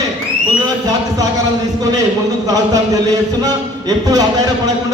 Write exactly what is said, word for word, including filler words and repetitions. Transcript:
ముందుగా జాతి సహకారం తీసుకొని ముందుకు సాగుతామని తెలియజేస్తున్నా. ఎప్పుడు అధైర్యపడకుండా.